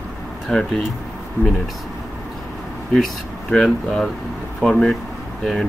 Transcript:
30 minutes. It's 12-hour format and